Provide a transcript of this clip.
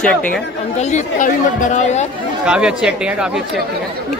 अच्छी एक्टिंग है। अंकल जी इतना भी मत डराओ यार। काफ़ी अच्छी एक्टिंग है, काफ़ी अच्छी एक्टिंग है।